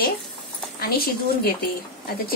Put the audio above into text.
आणि शिजवून घेते. आता.